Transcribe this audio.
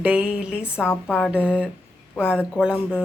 Daily சாப்பாடு, அது குழம்பு.